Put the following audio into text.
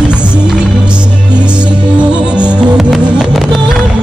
Isip sa isip mo.